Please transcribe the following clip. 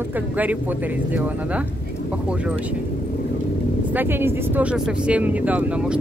Вот как в Гарри Поттере сделано, да? Похоже очень. Кстати, они здесь тоже совсем недавно, может,